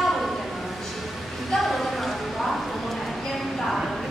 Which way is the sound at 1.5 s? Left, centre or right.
Centre.